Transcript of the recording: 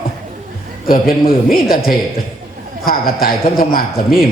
เกิดเป็นมื้อมีแต่เทศน์ พระก็ตาย คนธรรมะก็มี